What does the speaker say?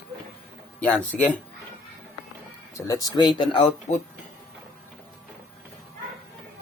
Yan, sige. So, let's create an output.